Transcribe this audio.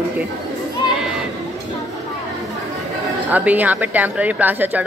के। अभी यहाँ पे टेम्पररी प्लास्टर चढ़।